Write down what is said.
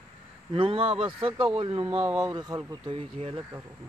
نو ما به څه کول؟ نو ما واورې خلکو ته وی چې هلکه وروڼه.